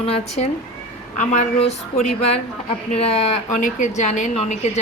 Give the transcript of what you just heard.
আছেন? আমার রোজ পরিবার আপনারা অনেকে জানেন, অনেকে।